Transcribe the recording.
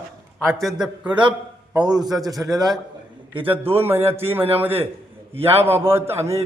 अत्यंत कडक पाऊल उचलायचं ठरलेलं आहे. येत्या 2 महिन्यात 3 महिन्यामध्ये याबाबत आम्ही.